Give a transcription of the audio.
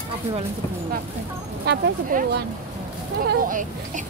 Kabeh paling 10. Kabeh 10-an. Pokoke.